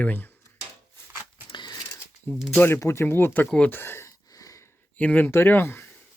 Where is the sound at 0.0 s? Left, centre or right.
Left.